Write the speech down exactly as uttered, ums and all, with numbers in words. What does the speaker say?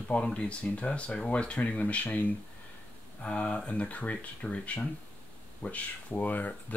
Bottom dead center, so always turning the machine uh, in the correct direction, which for